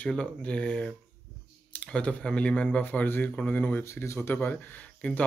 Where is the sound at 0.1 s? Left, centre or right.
Centre.